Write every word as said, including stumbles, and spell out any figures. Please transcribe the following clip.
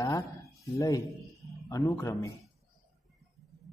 લઈ અનુક્રમે.